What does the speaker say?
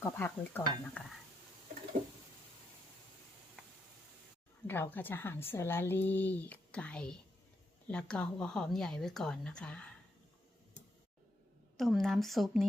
ก็พักไว้ก่อนนะคะ เราก็จะหั่น celery ไก่ แล้วก็หัวหอมใหญ่ไว้ก่อนนะคะ ต้มน้ำซุปนี้